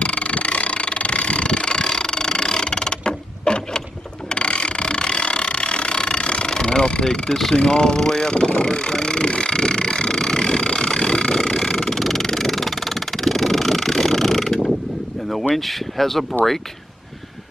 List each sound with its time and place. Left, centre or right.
0.0 s vehicle: left
4.3 s mechanisms: left
7.6 s vehicle: centre
15.5 s speech: centre